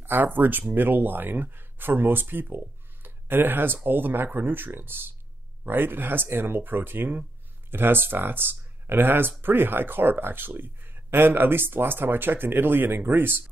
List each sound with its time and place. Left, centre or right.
0.0 s speech: right